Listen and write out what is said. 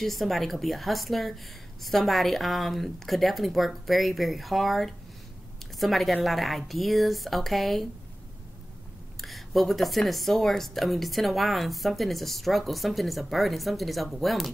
Somebody could be a hustler. Somebody could definitely work very, very hard. Somebody got a lot of ideas, okay? But with the Ten of Swords, I mean, the Ten of Wands, something is a struggle. Something is a burden. Something is overwhelming.